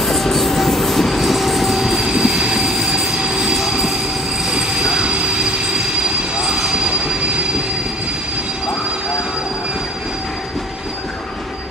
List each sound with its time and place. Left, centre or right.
0.0 s train: centre
6.5 s train: centre